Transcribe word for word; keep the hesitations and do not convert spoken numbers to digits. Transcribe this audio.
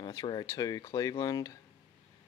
Uh, three oh two Cleveland.